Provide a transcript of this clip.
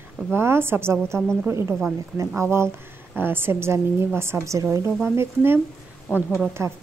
Ва сабзавотамонро илова мекунем. Аввал себзаминӣ ва сабзиро илова мекунем, онҳоро таф.